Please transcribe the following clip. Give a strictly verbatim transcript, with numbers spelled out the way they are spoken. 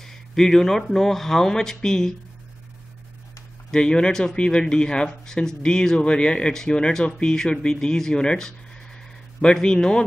We do not know how much P, the units of P will D have. Since D is over here, its units of P should be these units. But we know